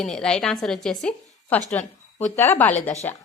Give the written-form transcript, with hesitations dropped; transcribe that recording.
Right answer వచ్చేసి first one ఉత్తర బాల్యదశ.